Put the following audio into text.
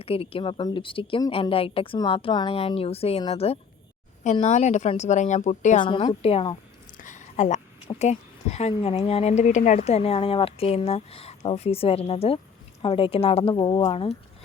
ഇരിക്കും. അപ്പം ലിപ്സ്റ്റിക്കും എന്റെ ഐടെക്സും മാത്രമാണ് ഞാൻ യൂസ് ചെയ്യുന്നത്. എന്നാലും എന്റെ ഫ്രണ്ട്സ് പറയും ഞാൻ പുട്ടിയാണെന്ന്. പുട്ടിയാണോ? അല്ല. ഓക്കെ, അങ്ങനെ ഞാൻ എന്റെ വീട്ടിന്റെ അടുത്ത് തന്നെയാണ് ഞാൻ വർക്ക് ചെയ്യുന്ന ഓഫീസ് വരുന്നത്. അവിടേക്ക് നടന്നു പോവുകയാണ്.